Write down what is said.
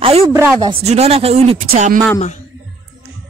Are you brothers? Juu naona huyu ni picha ya mama.